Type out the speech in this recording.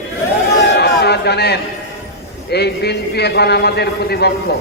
আপনারা জানেন, এই বিএনপি এখন আমাদের প্রতিপক্ষ।